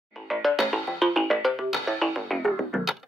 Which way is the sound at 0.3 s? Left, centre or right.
Centre.